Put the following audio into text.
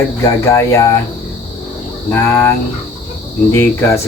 Gagaya ng hindi ka.